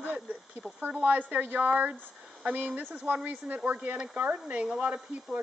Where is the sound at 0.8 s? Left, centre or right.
Right.